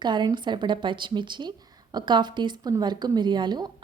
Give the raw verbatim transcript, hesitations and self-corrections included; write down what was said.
కారానికి సరిపడా పచ్చిమిర్చి, ఒక half tea spoon వరకు మిరియాలు.